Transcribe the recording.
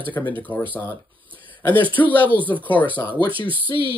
To come into Coruscant. And there's two levels of Coruscant. What you see